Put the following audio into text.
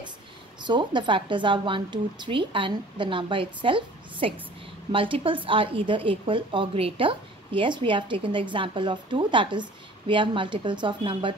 So the factors are 1, 2, 3 and the number itself 6. Multiples are either equal or greater. Yes, we have taken the example of 2, that is, we have multiples of number